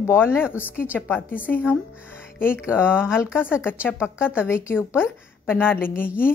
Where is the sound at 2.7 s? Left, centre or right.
Centre.